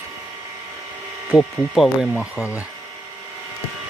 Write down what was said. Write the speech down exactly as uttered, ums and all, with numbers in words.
Попупа вимахали.